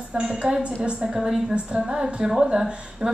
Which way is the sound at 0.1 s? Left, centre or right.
Right.